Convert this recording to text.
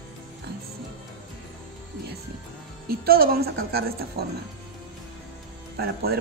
Así y así. Y todo vamos a calcar de esta forma para poder